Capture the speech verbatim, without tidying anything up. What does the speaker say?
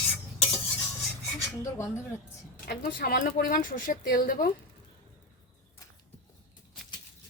খুব সুন্দর গন্ধ বেরোচ্ছে। একদম সামান্য পরিমাণ সর্ষের তেল দেবো।